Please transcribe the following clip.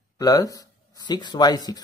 Plus 6y6.